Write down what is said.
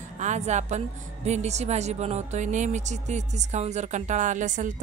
आज आपण भेंडीची भाजी बनवतोय. नेहमीची तीच तीच खाऊन जर कंटाळा आला असेल.